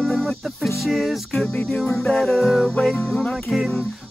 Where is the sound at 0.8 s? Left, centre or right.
Centre.